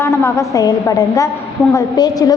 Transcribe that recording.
நிதானமாக செயல்படுங்க. உங்கள் பேச்சிலும்.